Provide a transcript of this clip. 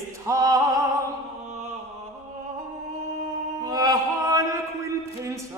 Harlequin paints.